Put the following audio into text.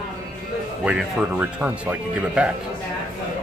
Waiting for her to return so I can give it back.